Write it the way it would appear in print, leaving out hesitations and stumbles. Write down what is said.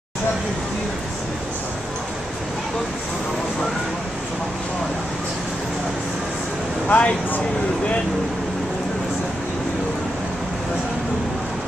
はい、チーズ。